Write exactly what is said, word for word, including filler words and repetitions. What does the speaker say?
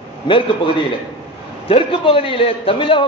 மேற்கு பகுதியிலே. தெற்கு பகுதியிலே தமிழக.